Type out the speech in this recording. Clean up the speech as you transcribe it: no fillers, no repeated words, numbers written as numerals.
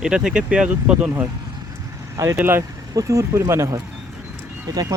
এটা থেকে পেঁয়াজ উৎপাদন হয়, আর এটা প্রচুর পরিমাণে হয়। এটা।